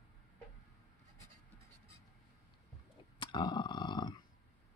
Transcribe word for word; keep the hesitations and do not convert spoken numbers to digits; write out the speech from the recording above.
Ah.